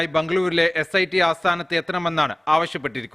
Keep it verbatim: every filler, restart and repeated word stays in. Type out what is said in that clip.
ബംഗളൂരുവിലെ S I T ആസ്ഥാനത്ത് എത്തണമെന്നാണ് ആവശ്യപ്പെട്ടിരിക്കുന്നത്.